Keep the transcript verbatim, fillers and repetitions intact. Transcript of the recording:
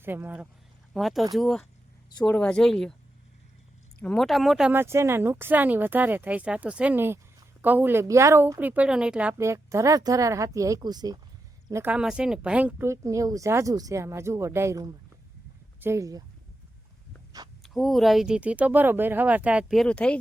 છે મારો. વાતો જુઓ, છોડવા જોઈ લ્યો. મોટા મોટામાં છે ને નુકસાની વધારે થાય છે. આ તો છે ને કહુલે બિયારો ઉપડી પડ્યો ને એટલે આપણે એક ધરાર ધરાર હાથી હાંક્યું છે. ને આમાં છે ને ભાંગ તૂટ ને એવું ઝાઝું છે આમાં. જુઓ ડાયરુમાં જોઈ લ્યો. હુર આવી દીધી તો બરોબર, હવાર થાય ભેરું થઈ.